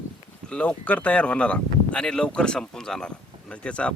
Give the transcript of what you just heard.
लवकर तयार होणारा आणि लवकर संपून जाणारा, म्हणजे त्याचा.